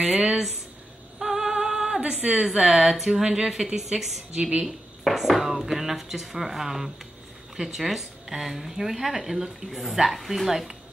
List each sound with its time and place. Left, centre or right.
1.2 s female singing: centre
1.5 s music: centre
2.0 s a sound: right
2.4 s speech: centre
4.4 s speech: right
4.6 s speech: centre